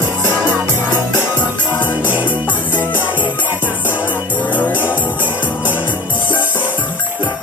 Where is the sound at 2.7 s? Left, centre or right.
Left.